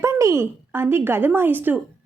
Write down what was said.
చెప్పండి అంది గదమాయిస్తూ.